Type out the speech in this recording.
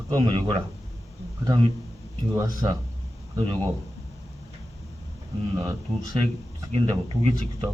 가까우면 요거라. 그 다음에 여기 왔어. 그럼 요거 하나, 둘, 세 개인데 뭐 두 개 찍기도 하고.